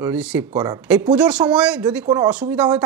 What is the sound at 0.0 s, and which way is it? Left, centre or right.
Speech, centre.